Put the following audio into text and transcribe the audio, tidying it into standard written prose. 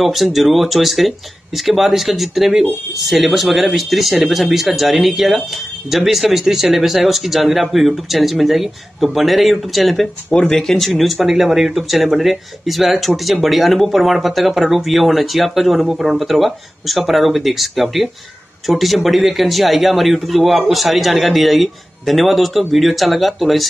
Option जरूर choice करें। इसके बाद इसका जितने भी सिलेबस वगैरह विस्तृत सिलेबस अभी इसका जारी नहीं किया गया। जब भी इसका विस्तृत सिलेबस आएगा उसकी जानकारी आपको यूट्यूब चैनल से मिल जाएगी। तो बने रहे यूट्यूब चैनल पे और वैकेंसी न्यूज पाने के लिए हमारे यूट्यूब चैनल बने रहे। इस बार छोटी से बड़ी अनुभव प्रमाण पत्र का प्रारूप ये होना चाहिए, आपका जो अनुभव प्रमाण पत्र होगा उसका प्रारूप देख सकते हो आप, ठीक है। छोटी से बड़ी वैकेंसी आएगी हमारे यूट्यूब, वो आपको सारी जानकारी दी जाएगी। धन्यवाद दोस्तों, वीडियो अच्छा लगा तो लाइक।